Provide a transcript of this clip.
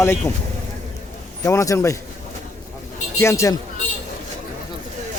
আলাইকুম, কেমন আছেন ভাই? কি আনছেন?